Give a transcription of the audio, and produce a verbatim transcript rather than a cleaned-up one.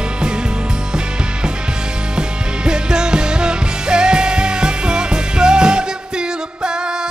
You. With a little help from above, you feel about.